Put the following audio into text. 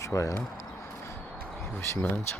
좋아요. 여기 보시면.